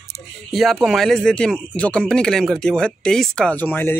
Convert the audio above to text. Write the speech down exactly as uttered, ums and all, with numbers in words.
ये आपको माइलेज देती है, जो कंपनी क्लेम करती है वो है तेईस का जो माइलेज।